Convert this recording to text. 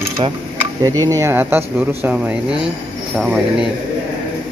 Susah. Jadi ini yang atas lurus sama ini sama ini.